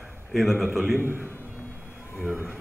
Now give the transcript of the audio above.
Einame tolyn ir.